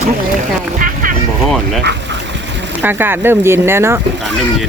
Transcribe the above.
มันบ่ฮ้อนนะ อากาศเริ่มเย็นแล้วเนาะ อากาศเริ่มเย็น